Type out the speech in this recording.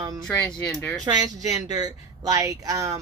Transgender. Like,